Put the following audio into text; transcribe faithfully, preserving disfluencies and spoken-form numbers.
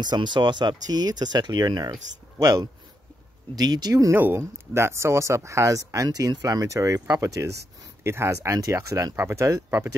Some soursop tea to settle your nerves. Well, did you know that soursop has anti-inflammatory properties? It has antioxidant properties.